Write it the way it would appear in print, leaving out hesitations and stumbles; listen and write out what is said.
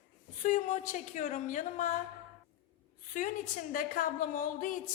Suyumu çekiyorum yanıma. Suyun içinde kablom olduğu için